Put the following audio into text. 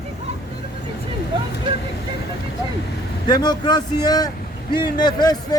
Haklarımız için, özgürlüklerimiz için. Demokrasiye bir nefes.